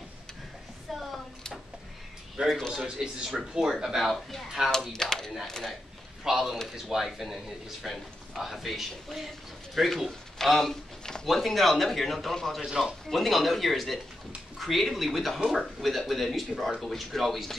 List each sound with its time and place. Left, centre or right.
2.4 s a man's voice: right; by 5.8 s centre
6.2 s speech: centre
12.6 s speech: centre
13.1 s speech: centre